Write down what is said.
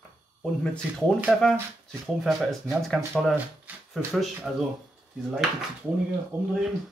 Und mit Zitronenpfeffer. Zitronenpfeffer ist ein ganz, ganz toller für Fisch. Also diese leichte Zitronige umdrehen.